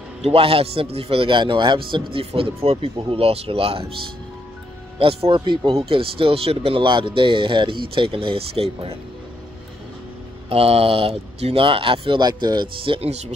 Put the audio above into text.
Do I have sympathy for the guy? No, I have sympathy for the poor people who lost their lives. That's four people who could have still should have been alive today had he taken the escape ramp. Do not, I feel like the sentence was